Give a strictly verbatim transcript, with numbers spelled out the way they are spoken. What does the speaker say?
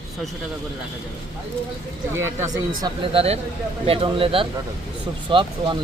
ছয়শো টাকা করে রাখা যাবে। এই যে একটা আছে ইনসাফ লেদারের, প্যাটন লেদার, খুব সফট ওয়ান।